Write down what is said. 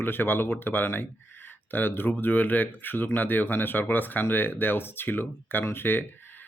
সে ভালো করতে পারে নাই। তারা ধ্রুব জুরেলরে সুযোগ না দিয়ে ওখানে সরফরাজ খানরে দেওয়া উচিত ছিল, কারণ সে